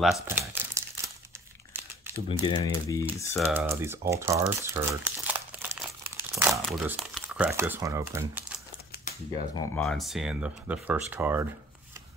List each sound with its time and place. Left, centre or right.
0.0 s crumpling: centre
2.4 s speech: centre
3.4 s speech: centre
9.6 s speech: centre